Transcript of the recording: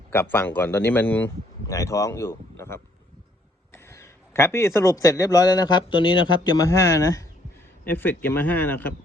กลับฝั่งก่อนตอนนี้มันหงายท้องอยู่นะครับ ครับพี่สรุปเสร็จเรียบร้อยแล้วนะครับ ตัวนี้นะครับยามาฮ่านะ เอฟเฟกต์ยามาฮ่านะครับ